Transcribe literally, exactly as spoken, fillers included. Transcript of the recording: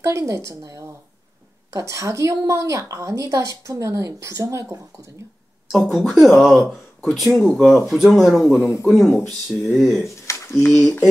헷갈린다 했잖아요. 그러니까 자기 욕망이 아니다 싶으면은 부정할 것 같거든요. 아, 그거야. 그 친구가 부정하는 거는 끊임없이 이.